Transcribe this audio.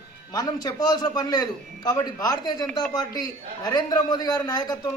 మనం చెప్పవలసిన పని లేదు. కాబట్టి భారతీయ జనతా పార్టీ నరేంద్ర మోదీ గారి నాయకత్వంలో.